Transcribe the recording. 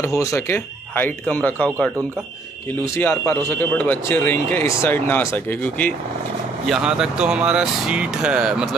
हो सके, हाइट कम रखा हो कार्टून का कि लूसी आर पार हो सके, बट बच्चे रिंग के इस साइड ना आ सके, क्योंकि यहाँ तक तो हमारा सीट है, मतलब।